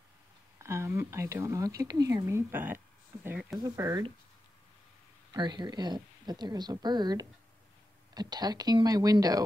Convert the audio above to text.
I don't know if you can hear me, but there is a bird, or hear it, but there is a bird attacking my window.